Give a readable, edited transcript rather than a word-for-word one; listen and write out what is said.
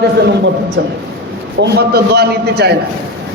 দিয়েছেন উম্মতের জন্য। উম্মত তো দোয়া নিতে চায় না।